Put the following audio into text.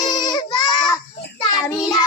Tamil.